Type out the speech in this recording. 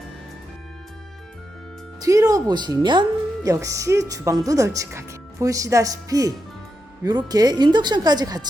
뒤로 보시면 역시 주방도 널찍하게 보시다시피 이렇게 인덕션까지 같이.